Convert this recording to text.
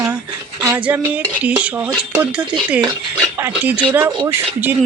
আজ আমি একটি সহজ পদ্ধতিতে পাটিজোড়া ও সুজির।